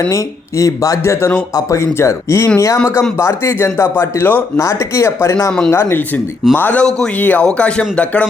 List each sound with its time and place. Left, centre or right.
0.1 s speech: left
4.5 s speech: left
6.5 s speech: left